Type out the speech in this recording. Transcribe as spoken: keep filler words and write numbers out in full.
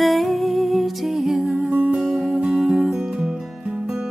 Say to you.